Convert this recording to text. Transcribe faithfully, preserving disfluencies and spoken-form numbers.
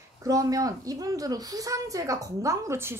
그러면 이분들은 후산재가 건강으로 칠